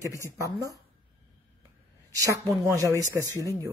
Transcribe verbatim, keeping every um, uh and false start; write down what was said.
Pitit pa m nan. Chak moun gon jan yo express feeling yo.